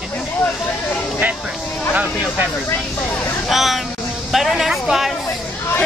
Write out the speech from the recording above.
Pepper. Jalapeno peppers. Butternut squash.